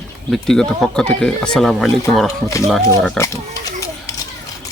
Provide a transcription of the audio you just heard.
ব্যক্তিগত পক্ষ থেকে আসসালামু আলাইকুম রহমতুল্লাহ বারাকাতু।